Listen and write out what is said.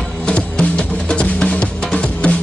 (no speech)